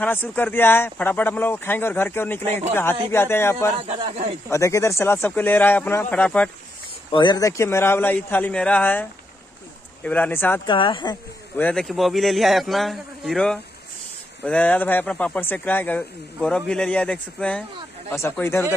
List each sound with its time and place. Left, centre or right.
0.0 s speech: centre
3.8 s speech: right
4.5 s speech: centre
7.1 s speech: centre
10.0 s speech: centre
10.7 s speech: left
11.5 s speech: centre